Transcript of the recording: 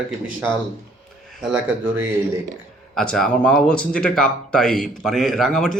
কি বিশাল এলাকা জুড়ে এই লেক। আচ্ছা, আমার মামা বলছেন যে এটা কাপ্তাই, মানে রাঙামাটি।